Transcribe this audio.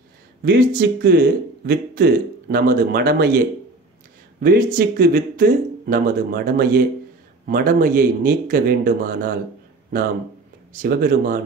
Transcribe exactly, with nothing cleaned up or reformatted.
வீழ்ச்சிக்கு வித்து நமது மடமையே, வீழ்ச்சிக்கு வித்து நமது மடமையே. மடமையை நீக்க வேண்டுமானால் நாம் சிவபெருமான்.